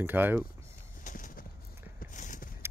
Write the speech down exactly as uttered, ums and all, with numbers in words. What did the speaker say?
Coyote.